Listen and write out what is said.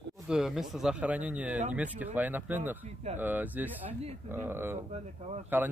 Вот место захоронения немецких военнопленных. Здесь.